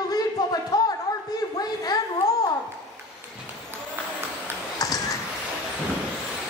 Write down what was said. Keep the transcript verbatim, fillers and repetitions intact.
Lead followed by Todd, R B, Wayne, and Rob.